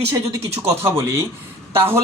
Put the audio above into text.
বিষয়ে যদি কিছু কথা বলি, তাহলে।